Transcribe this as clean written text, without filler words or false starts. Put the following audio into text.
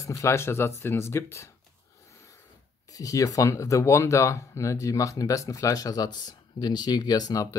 Fleischersatz, den es gibt. Hier von The Wonder, ne, die machen den besten Fleischersatz, den ich je gegessen habe.